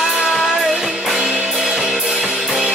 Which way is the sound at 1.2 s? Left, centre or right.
Centre.